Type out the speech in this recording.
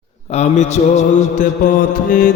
আমি চলতে পথে।